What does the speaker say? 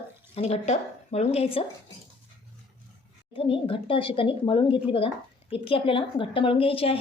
आणि घट्ट मळून घ्यायचं. इथं मी घट्ट अशी कणिक मळून घेतली बघा, इतकी आपल्याला घट्ट मळून घ्यायची आहे.